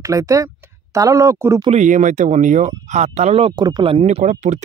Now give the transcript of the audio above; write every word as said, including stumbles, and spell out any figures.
అట్లయితే తలలో కురుపులు ఏమైతే ఉన్నాయో ఆ తలలో కురుపులు అన్నీ కూడా పూర్తి.